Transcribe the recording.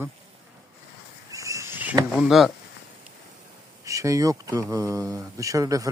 Şimdi bunda şey yoktu. Dışarı referans.